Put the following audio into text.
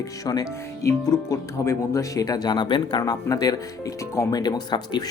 সেকশনে ইমপ্রুভ করতে হবে বন্ধুরা সেটা জানাবেন, কারণ আপনাদের একটি কমেন্ট এবং সাবস্ক্রিপশন।